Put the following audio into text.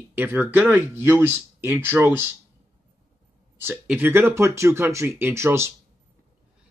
If you're gonna use intros, so if you're gonna put two country intros,